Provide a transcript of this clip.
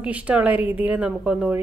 ഇഷ്ടമുള്ള രീതിയിൽ നമുക്കൊന്ന്.